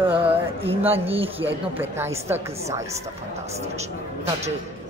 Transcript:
Ima njih jedno 15-ak zaista fantastično. Znači,